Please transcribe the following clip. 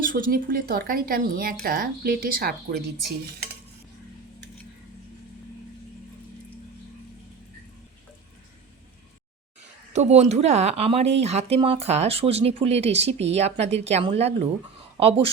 সজনে ফুলের তরকারিটা আমি একটা প্লেটে সার্ভ করে দিচ্ছি। তো বন্ধুরা, আমার এই হাতে মাখা সজনে ফুলের রেসিপি আপনাদের কেমন লাগলো অবশ্যই।